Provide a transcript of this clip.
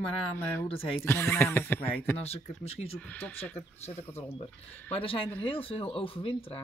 Maar aan hoe dat heet. Ik ben de naam even kwijt. En als ik het misschien zoek ik het op, zet ik het eronder. Maar er zijn er heel veel overwinteraars.